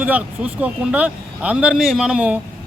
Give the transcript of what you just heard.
చూసుకోకుండా అందరినీ మనము.